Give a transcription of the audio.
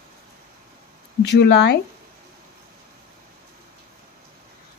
July.